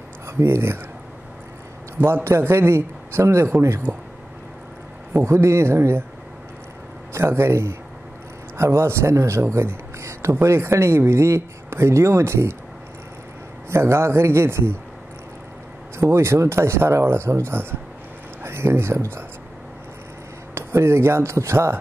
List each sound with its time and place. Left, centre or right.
0.3 s speech: right
2.0 s speech: right
5.1 s speech: right
7.2 s speech: right
13.7 s speech: right
16.0 s speech: right
20.5 s speech: right